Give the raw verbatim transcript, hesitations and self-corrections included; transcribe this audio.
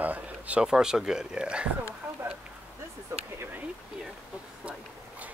So far, so good, yeah. So how about this is okay, right? Here, looks like.